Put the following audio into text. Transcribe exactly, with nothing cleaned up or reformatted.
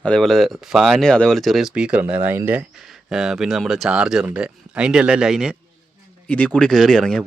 അതേപോലെ ഫാന്, അതേപോലെ ചെറിയൊരു സ്പീക്കർ ഉണ്ടായിരുന്നു അതിന്റെ, പിന്നെ നമ്മുടെ ചാർജറിന്റെ, അതിന്റെ എല്ലാ ലൈന് ഇതിൽ കൂടി കയറി ഇറങ്ങിയ.